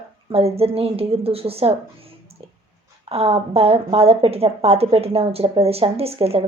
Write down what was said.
మరిద్దరిని ఇంటికి చూసావు, ఆ బాధ పెట్టిన పాతి పెట్టిన ఉంచిన ప్రదేశాన్ని తీసుకెళ్తాడు.